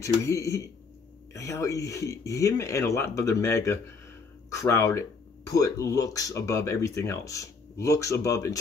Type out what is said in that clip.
To him and a lot of other MAGA crowd put looks above everything else. Looks above.